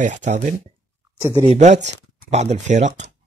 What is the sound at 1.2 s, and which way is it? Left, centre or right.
Speech, centre.